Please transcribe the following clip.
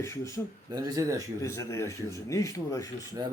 Yaşıyorsun? Ben Rize'de yaşıyorum. Rize'de yaşıyorsun. Ne işle uğraşıyorsun?